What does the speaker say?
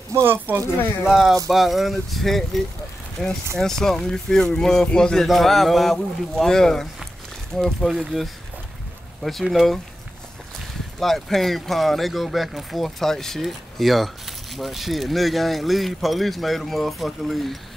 Motherfucker slide by unattended and something, you feel me? Motherfuckers don't know. By, we do walk Yeah. Motherfucker just, but you know, like ping pong, they go back and forth type shit. Yeah. But shit, nigga ain't leave. Police made a motherfucker leave.